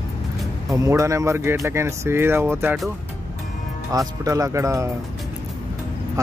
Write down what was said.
3వ నెంబర్ గేట్లకైనా సీదా పోతే అటు హాస్పిటల్ అక్కడ.